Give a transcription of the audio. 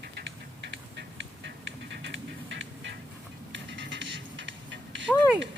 Hoy!